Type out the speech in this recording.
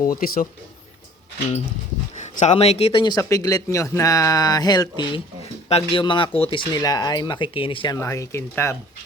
Kutis oh. Saka makikita nyo sa piglet nyo na healthy, pag yung mga kutis nila ay makikinis yan, makikintab.